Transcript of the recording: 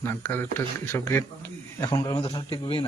নাগকার একটা এসব গেট এখনকার মধ্যে সব টিকবেই না।